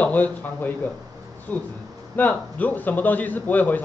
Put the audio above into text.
会传回一个数值。那如什么东西是不会回传？